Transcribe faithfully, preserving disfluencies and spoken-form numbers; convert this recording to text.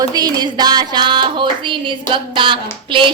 होसी निजदाशा होसी निजभक्ता क्लेश.